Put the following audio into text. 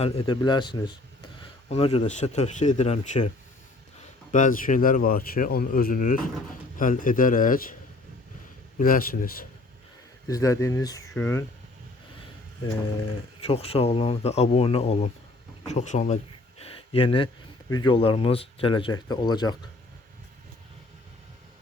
Həll edə bilərsiniz. Ona görə sizə tövsiyə edirəm ki, bəzi şeylər var ki, onu özünüz həll edərək bilərsiniz. İzlədiyiniz üçün çox sağ olun və abunə olun. Çox sağ olun və yeni videolarımız gələcəkdə olacaq.